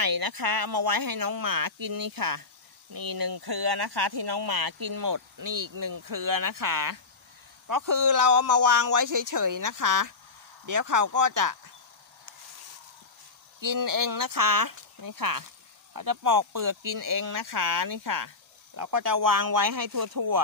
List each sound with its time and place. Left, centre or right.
0.0 s speech: right
13.6 s speech: right